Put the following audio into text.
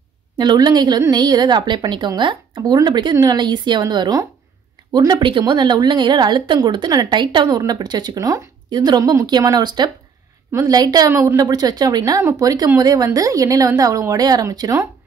நல்ல உள்ளங்கைகளை வந்து நெய் ஏதாவது அப்ளை பண்ணிக்கோங்க. அப்போ உருண்டை பிடிக்கிறது இன்னும் நல்லா ஈஸியாக வந்து வரும். உருண்டை பிடிக்கும் போது நல்லா உள்ளங்கையில் ஒரு அழுத்தம் கொடுத்து நல்லா டைட்டாக வந்து உருண்டை பிடிச்சி வச்சுக்கணும். இது வந்து ரொம்ப முக்கியமான ஒரு ஸ்டெப். நம்ம வந்து லைட்டாக நம்ம உருண்டை பிடிச்சி வச்சோம் அப்படின்னா நம்ம பொரிக்கும் போதே வந்து எண்ணெயில் வந்து அவ்வளோ உடைய ஆரம்பிச்சிடும்.